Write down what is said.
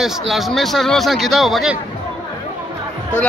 Las mesas no las han quitado, ¿para qué? Entonces,